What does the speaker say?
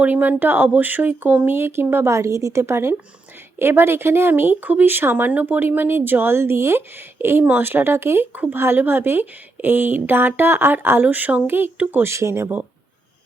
পরিমাণটা অবশ্যই কমিয়ে কিংবা বাড়িয়ে দিতে পারেন। এবার এখানে আমি খুবই সামান্য পরিমাণে জল দিয়ে এই মশলাটাকে খুব ভালোভাবে এই ডাঁটা আর আলুর সঙ্গে একটু কষিয়ে নেব।